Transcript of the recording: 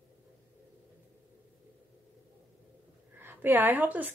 But yeah, I hope this